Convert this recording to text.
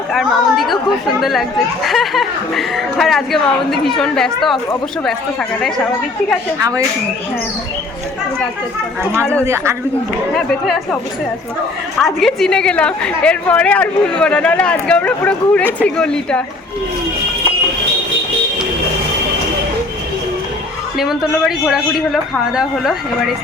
আর মামুন্দিকেও খুব সুন্দর লাগছে। আর আজকে মামুন্দি ভীষণ ব্যস্ত, অবশ্য ব্যস্ত থাকাটাই স্বাভাবিক। ঠিক আছে, আবার এসে। হ্যাঁ, তুমি কাজ টাজ করো। মাঝে মাঝে আসবে কিন্তু। হ্যাঁ, বেথুয়ায় আসলে অবশ্যই আসবো। আজকে চিনে গেলাম, এরপরে আর ভুলবো না, নাহলে আজকে আমরা পুরো ঘুরেছি গলিটা। নেমন্তন্ন বাড়ি ঘোরাঘুরি হলো, খাওয়া দাওয়া হলো, এবারে।